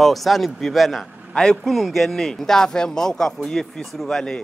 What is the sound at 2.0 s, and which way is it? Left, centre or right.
Speech, centre.